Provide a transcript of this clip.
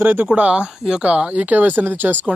రైతు కూడా ఈ యొక్క ఈకేవైసీ అనేది చేసుకోండి.